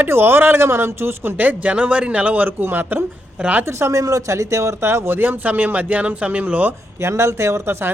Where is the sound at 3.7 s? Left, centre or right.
Right.